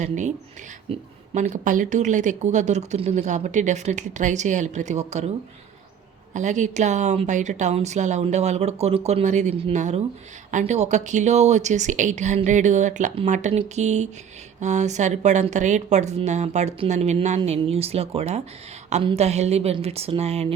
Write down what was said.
అండి. మనకు పల్లెటూరులో అయితే ఎక్కువగా దొరుకుతుంటుంది కాబట్టి డెఫినెట్లీ ట్రై చేయాలి ప్రతి ఒక్కరూ. అలాగే ఇట్లా బయట టౌన్స్లో అలా ఉండే వాళ్ళు కూడా కొనుక్కొని మరీ తింటున్నారు. అంటే ఒక కిలో వచ్చేసి 800 అట్లా మటన్కి సరిపడంత రేట్ పడుతుందని విన్నాను నేను న్యూస్లో కూడా. అంత హెల్దీ బెనిఫిట్స్ ఉన్నాయండి.